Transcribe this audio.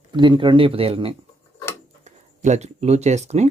దీనికి రెండు ఇప్పదీయాలని ఇలా లూజ్ చేసుకుని.